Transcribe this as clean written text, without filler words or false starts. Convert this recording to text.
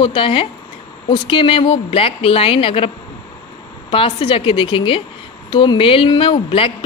होता है उसके में वो ब्लैक लाइन अगर पास से जाके देखेंगे तो मेल में वो ब्लैक।